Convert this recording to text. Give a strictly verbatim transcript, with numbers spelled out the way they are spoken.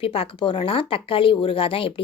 பார்க்க போகிறோன்னா தக்காளி ஊறுகாய் தான் எப்படி.